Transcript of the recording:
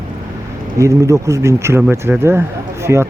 29.000 kilometrede. Fiyat.